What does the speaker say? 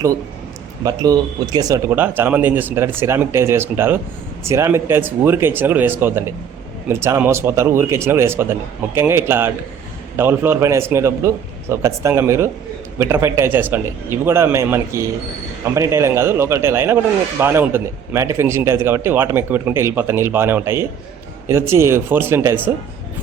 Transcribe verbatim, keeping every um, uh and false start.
బట్టలు ఉతికేసేటట్టు కూడా చాలా మంది ఏం చేస్తుంటారంటే సిరామిక్ టైల్స్ వేసుకుంటారు. సిరామిక్ టైల్స్ ఊరికే ఇచ్చినా కూడా వేసుకోవద్దండి, మీరు చాలా మోసపోతారు. ఊరికే ఇచ్చినా కూడా వేసుకోవద్దండి. ముఖ్యంగా ఇట్లా డబుల్ ఫ్లోర్ పైన వేసుకునేటప్పుడు సో ఖచ్చితంగా మీరు విట్రిఫైడ్ టైల్స్ వేసుకోండి. ఇవి కూడా మనకి కంపెనీ టైల్ ఏం కాదు, లోకల్ టైల్ అయినా కూడా మీకు బాగానే ఉంటుంది. మ్యాటి ఫినిషింగ్ టైల్స్ కాబట్టి వాటర్ ఎక్కువ పెట్టుకుంటే వెళ్ళిపోతాయి, నీళ్ళు బాగానే ఉంటాయి. ఇది వచ్చి పోర్సిలిన్ టైల్స్.